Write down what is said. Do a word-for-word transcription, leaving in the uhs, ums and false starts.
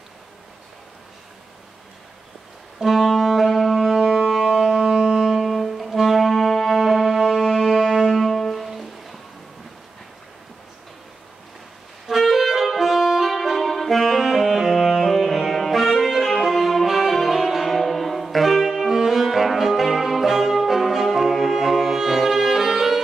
(no speech)